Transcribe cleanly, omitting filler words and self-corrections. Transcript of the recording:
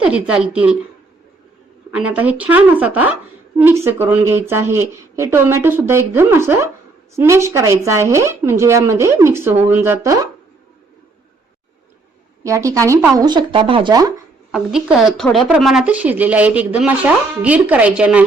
तरी चालतील. आणि आता हे छान असं आता मिक्स करून घ्यायचं आहे. हे टोमॅटो सुद्धा एकदम असं स्मॅश करायचं आहे, म्हणजे यामध्ये मिक्स होऊन जातं. या ठिकाणी पाहू शकता, भाज्या अगदी थोड्या प्रमाणातच शिजलेल्या आहेत, एकदम अशा गीर करायच्या नाही.